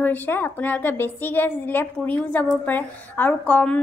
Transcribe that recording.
ধৰিছে। আপোনালোকে বেছি গেছ দিলে পুৰিও যাব পাৰে আৰু কম।